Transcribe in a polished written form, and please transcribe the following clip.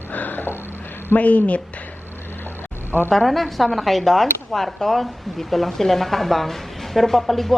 Mainit. O, tara na. Sama na kayo doon sa kwarto. Dito lang sila nakaabang. Pero papaligo.